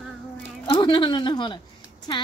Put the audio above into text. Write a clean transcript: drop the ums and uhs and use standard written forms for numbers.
Oh, no, no, no, hold on. 10.